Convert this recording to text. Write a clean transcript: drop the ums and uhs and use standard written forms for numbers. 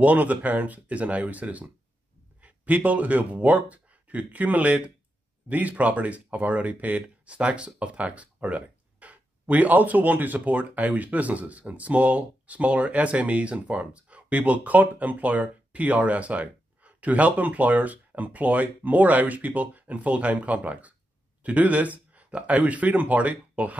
One of the parents is an Irish citizen. People who have worked to accumulate these properties have already paid stacks of tax already. We also want to support Irish businesses and smaller SMEs and firms. We will cut employer PRSI to help employers employ more Irish people in full-time contracts. To do this, the Irish Freedom Party will